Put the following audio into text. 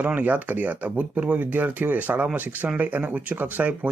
યાદ કર્યા હતા. ભૂતપૂર્વ વિદ્યાર્થીઓએ શાળામાં શિક્ષણ લઈ અને ઉચ્ચ કક્ષાએ.